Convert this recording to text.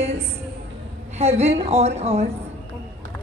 Is heaven on earth.